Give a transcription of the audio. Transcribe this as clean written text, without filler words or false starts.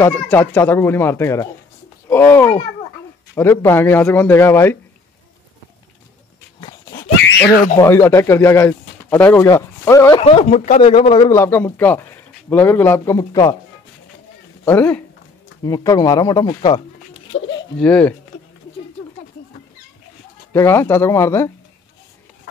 चाचा को गोली मारते हैं कह रहा। ओ अरे भाग, यहाँ से कौन देगा भाई? अरे भाई अटैक कर दिया गाइस, अटैक हो गया। ओए ओए मुक्का देख रहे ब्लॉगर गुलाब का मुक्का, ब्लॉगर गुलाब का मुक्का। अरे मुक्का घुमा रहा मोटा मुक्का। ये क्या कहा, चाचा को मारते हैं।